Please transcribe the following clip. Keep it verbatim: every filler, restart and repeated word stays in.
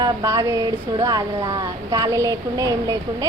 బాగా ఏడుసుడు, అలా గాలి లేకుండే ఏం లేకుండే.